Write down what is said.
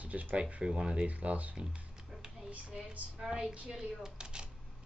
So just break through one of these glass things. Replace it, or I kill you.